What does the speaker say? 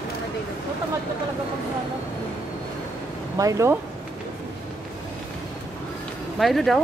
Tamad ka talaga maghanap. Milo? Milo daw?